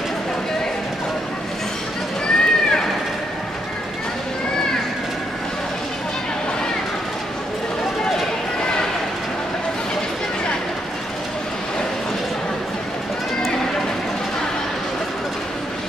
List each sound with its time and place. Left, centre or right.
2.2 s run: left